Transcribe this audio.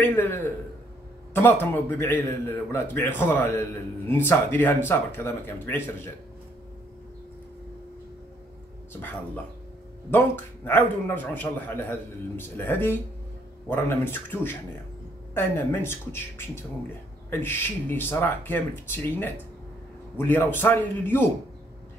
الطماطم، بيعي ولا تبيعي الخضرة للنساء، ديريها للنساء برك، هذا ما كان، ما تبيعيش الرجال. سبحان الله. donc نعاودوا نرجعوا ان شاء الله على هذه المسألة هذه، ورانا ما نسكتوش حنايا، أنا ما نسكتش باش نتفاهموا مليح على الشيء اللي صرا كامل في التسعينات واللي راهو صاري لليوم.